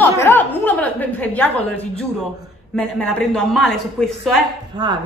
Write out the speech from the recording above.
No, però uno me la per allora ti giuro, me la prendo a male su questo, eh. Ah,